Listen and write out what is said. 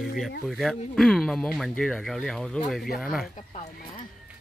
Việt bự thế mà muốn mình chơi là rồi đi học lúc về Việt đó nè.